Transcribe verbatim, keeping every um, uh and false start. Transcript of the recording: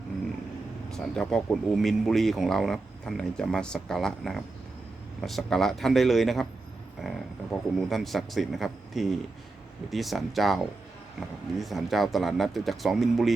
อืมศาลเจ้าพ่อกวนอูมินบุรีของเรานะครับ ท่านไหนจะมาสักการะนะครับ มาสักการะท่านได้เลยนะครับอ่าเจ้าพ่อกวนอูท่านศักดิ์สิทธิ์นะครับ ที่อยู่ที่ศาลเจ้านะครับอยู่ที่ศาลเจ้าตลาดนัดจตุจักรสองมินบุรี